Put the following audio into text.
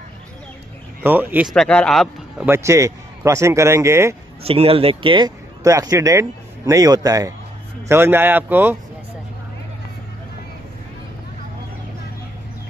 तो इस प्रकार आप बच्चे क्रॉसिंग करेंगे सिग्नल देख के तो एक्सीडेंट नहीं होता है। समझ में आया आपको? Yes sir.